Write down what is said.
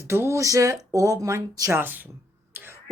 Дуже обмаль часу.